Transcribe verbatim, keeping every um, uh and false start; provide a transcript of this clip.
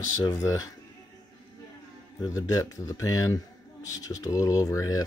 Of the, the depth of the pan, it's just a little over a half.